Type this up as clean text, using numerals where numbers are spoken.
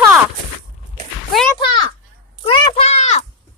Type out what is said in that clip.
Grandpa! Grandpa! Grandpa!